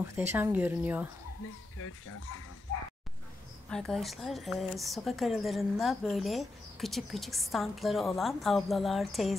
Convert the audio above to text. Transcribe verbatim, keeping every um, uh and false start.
Muhteşem görünüyor. Arkadaşlar, e, sokak aralarında böyle küçük küçük standları olan ablalar, teyzeler.